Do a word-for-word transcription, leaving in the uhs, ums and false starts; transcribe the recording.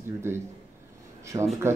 Gibi değil. Şu anda kaç